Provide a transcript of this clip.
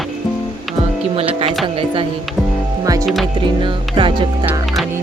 की मला काय सांगायचं आहे. माझी मैत्रीण प्राजक्ता आणि.